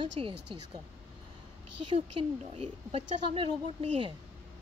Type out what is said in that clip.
चाहिए इस चीज़ का कि you can, बच्चा सामने रोबोट नहीं है।